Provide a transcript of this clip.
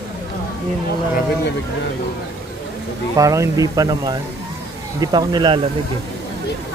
Grabe lamig na, no? Parang hindi pa naman. Hindi pa ako nilalamig eh.